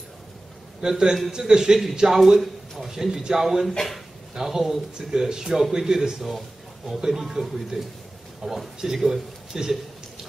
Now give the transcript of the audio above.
要等这个选举加温，选举加温，然后这个需要归队的时候，我会立刻归队，好不好？谢谢各位，谢谢。